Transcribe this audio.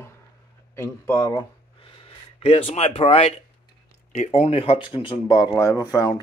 Ink bottle. Here's my pride. The only Hodgkinson bottle I ever found.